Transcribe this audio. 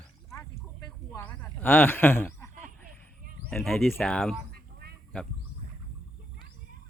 ว่าสิคุบไปขัวว่าซั่น นั่นไหที่สาม ครับ